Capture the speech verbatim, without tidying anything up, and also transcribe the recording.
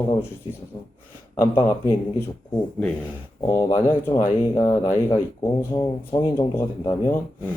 줄 수 있어서 안방 앞에 있는 게 좋고 네. 어, 만약에 좀 아이가 나이가 있고 성, 성인 정도가 된다면 음.